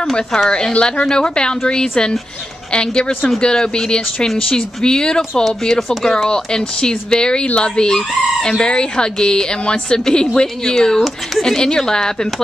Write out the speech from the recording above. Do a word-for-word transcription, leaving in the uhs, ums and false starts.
With her and let her know her boundaries and and give her some good obedience training. She's beautiful, beautiful girl, and she's very lovey and very huggy and wants to be with you and in your lap and play.